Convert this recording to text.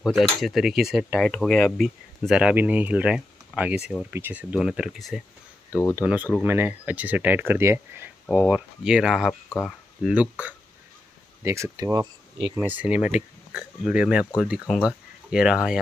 बहुत अच्छे तरीके से टाइट हो गया, अब भी ज़रा भी नहीं हिल रहा है आगे से और पीछे से दोनों तरीके से। तो दोनों स्क्रू को मैंने अच्छे से टाइट कर दिया है। और ये रहा आपका लुक, देख सकते हो आप। एक मैं सिनेमैटिक वीडियो में आपको दिखाऊंगा। ये रहा।